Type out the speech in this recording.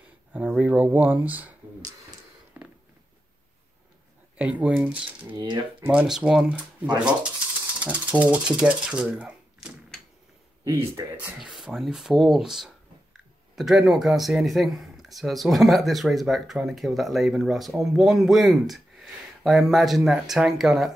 And I reroll ones. 8 wounds. Yep. -1. 5 ups. At 4 to get through. He's dead. He finally falls. The Dreadnought can't see anything. So it's all about this Razorback trying to kill that Leman Russ on 1 wound. I imagine that tank gunner.